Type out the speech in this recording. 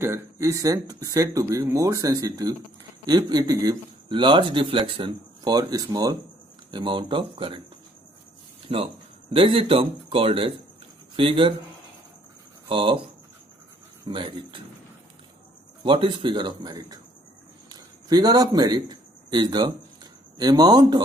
Is said to be more sensitive if it gives large deflection for a small amount of current. Now, there is a term called as figure of merit. What is figure of merit? Figure of merit is the amount